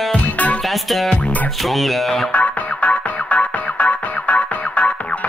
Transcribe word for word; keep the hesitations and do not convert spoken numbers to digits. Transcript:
Faster, stronger.